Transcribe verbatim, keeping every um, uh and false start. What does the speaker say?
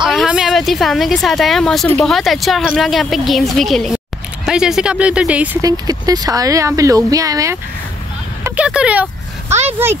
और हम यहाँ पे अपनी फैमिली के साथ आए हैं। मौसम बहुत अच्छा और हम लोग यहाँ पे गेम्स भी खेलेंगे। भाई जैसे कि आप लोग इधर देख सकते हैं कि कितने सारे यहाँ पे लोग भी आए हुए हैं। आप क्या कर रहे हो? I like.